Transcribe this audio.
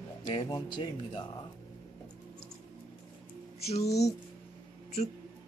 네 번째입니다. 쭉, 쭉.